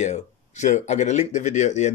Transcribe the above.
So I'm going to link the video at the end.